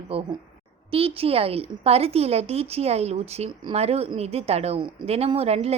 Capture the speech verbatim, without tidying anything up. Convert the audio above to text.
போகும். Tea tree oil. பருத்தியில் tea tree oil ஊற்றி மரு மீது தடவும். தினமும் ரெண்டுல.